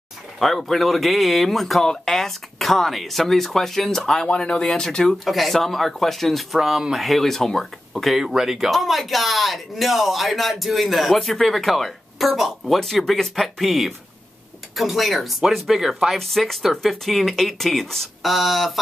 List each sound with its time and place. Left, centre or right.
0.4 s speech: centre
4.3 s speech: centre
4.6 s speech: centre
8.3 s speech: centre